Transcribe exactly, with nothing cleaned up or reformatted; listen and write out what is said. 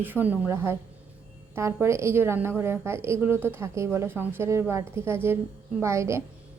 ভীষণ নোংরা হয়। তারপরে এই যে রান্নাঘরের কাজ, এগুলো তো থাকেই বলো, সংসারের বাড়তি কাজের বাইরে।